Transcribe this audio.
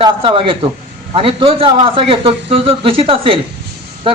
डास चावा घेतो आणि तो चावा असा घेतो की तो जर दूषित असेल तर.